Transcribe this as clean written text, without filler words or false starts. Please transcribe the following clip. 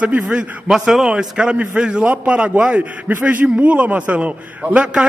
Me fez... Marcelão, esse cara me fez lá pro Paraguai, me fez de mula, Marcelão.